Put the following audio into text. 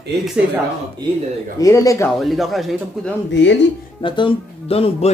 O que vocês acham? Ele é legal. Ele é legal com a gente, estamos cuidando dele. Nós estamos dando banho.